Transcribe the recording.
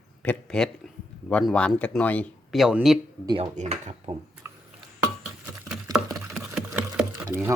เผ็ดๆ หวานๆ จักหน่อย เปรี้ยวนิดเดียวเองครับผม อันนี้เฮา